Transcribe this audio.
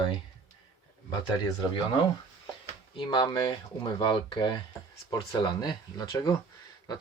Baterię zrobioną i mamy umywalkę z porcelany. Dlaczego?